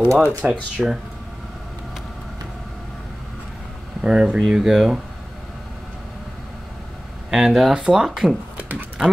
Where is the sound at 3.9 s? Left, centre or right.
Centre.